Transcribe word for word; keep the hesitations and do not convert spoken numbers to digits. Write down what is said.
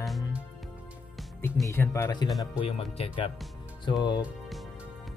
Ng technician para sila na po yung mag-check up. So,